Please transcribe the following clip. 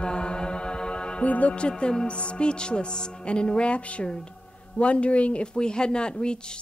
by. We looked at them speechless and enraptured, wondering if we had not reached